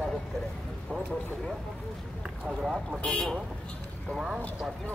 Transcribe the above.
करें। बहुत बहुत शुक्रिया। हज़रात मतवज्जो हो तमाम।